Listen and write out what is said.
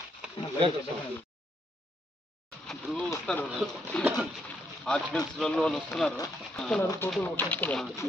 ఇప్పుడు వస్తారు, ఆర్టికల్స్ వాళ్ళు వస్తున్నారు.